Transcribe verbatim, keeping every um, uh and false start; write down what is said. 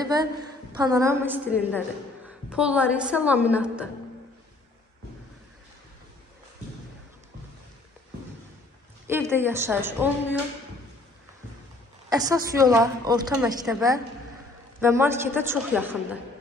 Və panorama stilindədir. Polları isə laminatdır. Evdə yaşayış olmuyor. Əsas yola, orta məktəbə və marketə çox yaxındır.